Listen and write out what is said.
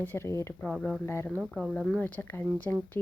ചെറിയൊരു പ്രോബ്ലം ഉണ്ടായിരുന്നു. പ്രോബ്ലം എന്ന് വെച്ചാൽ.